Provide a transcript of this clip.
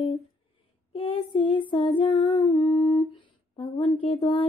कैसे सजाऊं। भगवान के द्वार।